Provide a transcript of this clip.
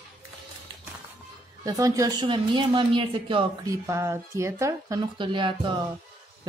Dhe thonë që është shumë e mirë, më e mirë se kjo kripa tjetër, se nuk të le ato.